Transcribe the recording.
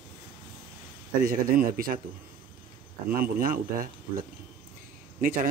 Tadi saya kencengin nggak bisa tuh, karena murnya udah bulat. Ini caranya.